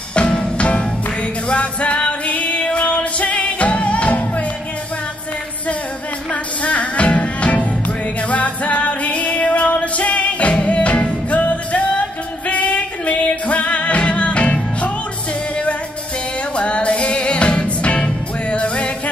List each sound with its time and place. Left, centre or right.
0.1 s music: left
6.3 s music: left
16.5 s music: left